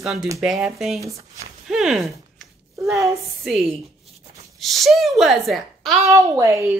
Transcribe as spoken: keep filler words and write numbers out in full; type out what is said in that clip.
Gonna do bad things? Hmm. Let's see. She wasn't always.